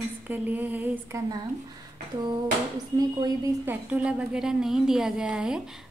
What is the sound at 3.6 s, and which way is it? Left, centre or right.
A woman's voice, right.